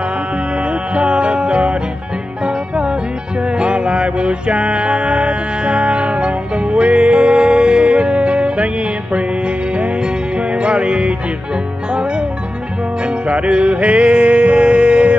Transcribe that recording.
Of God each day. My light will shine along the way, sing and pray while the ages roll, and try to help.